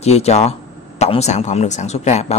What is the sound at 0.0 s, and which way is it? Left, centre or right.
Speech, left.